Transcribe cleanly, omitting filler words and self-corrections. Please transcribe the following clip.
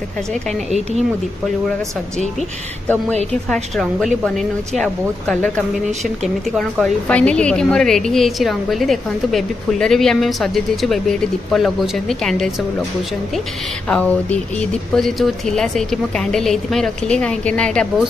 ଦେଖାଯାଏ, କାହିଁକିନା ଏଇଠି ହିଁ ମୁଁ ଦୀପ ଗୁଡ଼ାକ ସଜେଇବି। ତ ମୁଁ ଏଇଠି ଫାଷ୍ଟ ରଙ୍ଗୋଲି ବନେଇ ନେଉଛି ଆଉ ବହୁତ କଲର୍ କମ୍ବିନେସନ୍ କେମିତି କ'ଣ କରିବି। ଫାଇନାଲି ଏଇଠି ମୋର ରେଡ଼ି ହେଇଯାଇଛି ରଙ୍ଗୋଲି। ଦେଖନ୍ତୁ, ବେବି ଫୁଲରେ ବି ଆମେ ସଜେଇ ଦେଇଛୁ। ବେବି ଏଇଠି ଦୀପ ଲଗାଉଛନ୍ତି, କ୍ୟାଣ୍ଡେଲ୍ ସବୁ ଲଗାଉଛନ୍ତି। ଆଉ ଏଇ ଦୀପ ଯେଉଁ ଥିଲା ସେଇଠି ମୁଁ କ୍ୟାଣ୍ଡେଲ୍ ଏଇଥିପାଇଁ ରଖିଲି, କାହିଁକି ନା ଏଇଟା ବହୁତ।